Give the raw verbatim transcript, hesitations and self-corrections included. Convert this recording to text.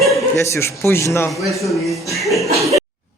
Jest już późno. Question is.